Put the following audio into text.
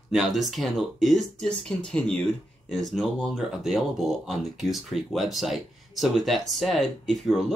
Now, this candle is discontinued. It is no longer available on the Goosecreek website. So with that said, if you are